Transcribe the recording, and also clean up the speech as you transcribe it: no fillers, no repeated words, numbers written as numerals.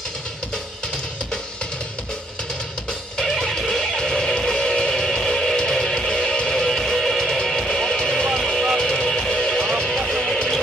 Am apucat să